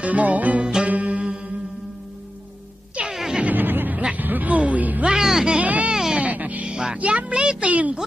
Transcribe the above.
Một mình. Mùi quá. Dám lấy tiền của.